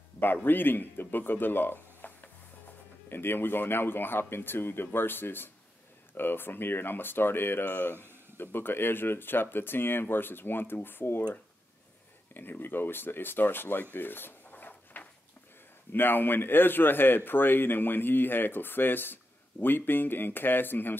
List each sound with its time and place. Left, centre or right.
0.2 s a man's voice: left
12.4 s a man's voice: left
13.9 s a sound: left
15.9 s a man's voice: left